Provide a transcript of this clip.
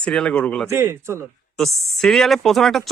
সিরিয়ালে গরুগুলো দেখি। জি চলুন। তো সিরিয়ালে প্রথম একটা।